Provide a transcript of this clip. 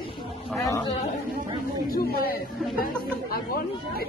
And to my Agon.